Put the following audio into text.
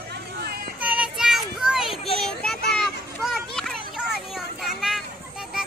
Tata.